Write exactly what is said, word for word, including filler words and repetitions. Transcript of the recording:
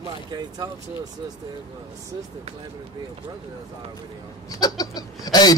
Might can't talk to a sister if a sister claiming to be a brother that's already on. Hey.